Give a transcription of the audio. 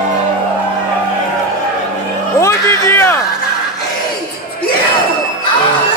Hol sie dir!